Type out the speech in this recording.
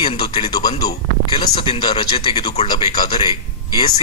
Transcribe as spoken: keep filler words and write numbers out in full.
ಎಂದು ತಿಳಿದುಬಂದು ಕೆಲಸದಿಂದ ರಜೆ ತೆಗೆದುಕೊಳ್ಳಬೇಕಾದರೆ ಎಸಿ.